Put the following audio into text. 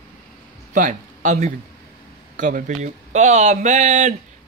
Fine, I'm leaving. Coming for you. Oh man!